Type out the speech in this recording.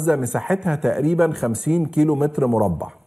مساحتها تقريبا 50 كيلو متر مربع.